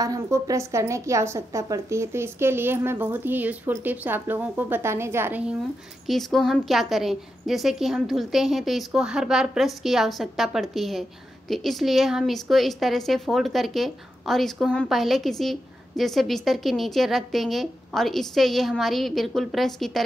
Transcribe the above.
हमको प्रेस करने की आवश्यकता पड़ती है। तो इसके लिए मैं बहुत ही यूज़फुल टिप्स आप लोगों को बताने जा रही हूँ कि इसको हम क्या करें। जैसे कि हम धुलते हैं तो इसको हर बार प्रेस की आवश्यकता पड़ती है, तो इसलिए हम इसको इस तरह से फोल्ड करके और इसको हम पहले किसी जैसे बिस्तर के नीचे रख देंगे और इससे ये हमारी बिल्कुल प्रेस की तरह।